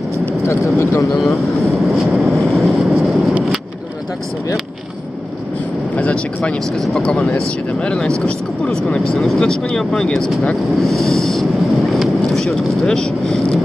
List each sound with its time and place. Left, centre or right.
0.5 s speech: left
1.4 s vehicle: centre
5.9 s speech: left; by 12.8 s centre
12.8 s vehicle: centre